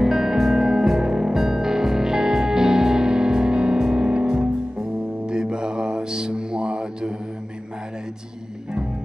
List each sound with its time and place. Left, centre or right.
0.0 s music: centre